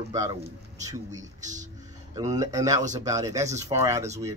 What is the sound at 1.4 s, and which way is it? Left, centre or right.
Speech, right.